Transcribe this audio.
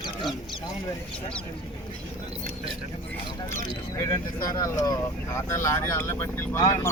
ఏంటంటే సార్, వాళ్ళు ఖాతా లారీ వాళ్ళే పట్టుకెళ్ళిపోతారు.